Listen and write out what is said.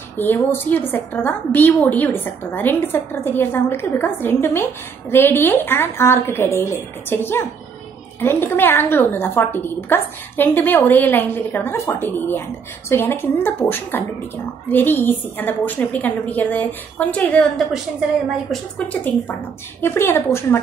AOC ஒரு sector தான், BOD ஒரு செக்டர் தான். ரெண்டு செக்டர் தெரியறதா உங்களுக்கு? Because ரெண்டுமே ரேடியை அண்ட் ஆர்க்குக்கு இடையில இருக்குது. சரியா? ரெண்டுக்குமே ஆங்கிள் ஒன்று தான், 40 டிகிரி. Because ரெண்டுமே ஒரே லைனில் இருக்கிறதுனால 40 degree angle. So எனக்கு இந்த போர்ஷன் கண்டுபிடிக்கணுமா? Very easy. அந்த போர்ஷன் எப்படி கண்டுபிடிக்கிறது? கொஞ்சம் இது வந்து கொஷின்ஸ் எல்லாம் இது மாதிரி கொஷின்ஸ் கொஞ்சம் திங்க் பண்ணணும். எப்படி அந்த போர்ஷன் மட்டும்.